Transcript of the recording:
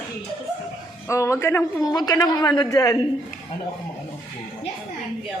Oh, wag ka nang ano dyan. Ano ako mag-ano ako? Yes, ma'am.